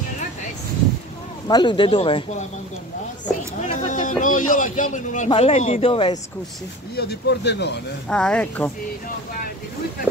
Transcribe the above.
Ma lui di dov'è? Sì, quella fatta No, io la chiamo in un altro Ma lei di dov'è, scusi? Io di Pordenone. Ah, ecco. Sì, no, guardi, lui per